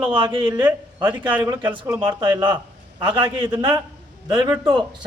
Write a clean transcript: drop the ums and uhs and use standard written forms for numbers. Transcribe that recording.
ಇಲ್ಲಿ ಅಧಿಕಾರಿಗಳು ಕೆಲಸಗಳು ಮಾಡ್ತಾ ಇಲ್ಲ. ಹಾಗಾಗಿ ಇದನ್ನು ದಯವಿಟ್ಟು.